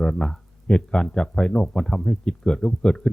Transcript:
ารณาเหตุการณ์จากภายนอกมาทำให้จิตเกิดหรือเกิดขึ้น